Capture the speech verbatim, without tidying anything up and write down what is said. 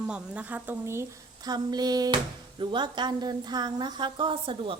หม่อมนะคะ ตรงนี้ทำเล หรือว่าการเดินทางนะคะก็สะดวก